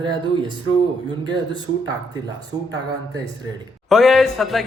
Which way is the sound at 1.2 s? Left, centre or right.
Centre.